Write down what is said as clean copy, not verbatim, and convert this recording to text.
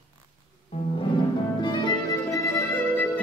(no speech)